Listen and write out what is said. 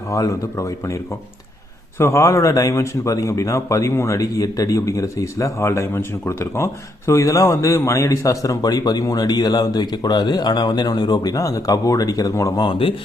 Hall வந்து provide பண்ணியிருக்கோம். So ஹாலோட டைமென்ஷன் பார்த்திங்க அப்படின்னா 13 அடிக்கு 8 அடி அப்படிங்கிற சைஸில் ஹால் டைமென்ஷன் கொடுத்துருக்கோம். ஸோ இதெல்லாம் வந்து மனையடி சாஸ்திரம் படி 13 அடி இதெல்லாம் வந்து வைக்கக்கூடாது. ஆனால் வந்து என்ன பண்ணிடுவோம் அப்படின்னா அந்த கபோர்டு அடிக்கிறது மூலமாக வந்து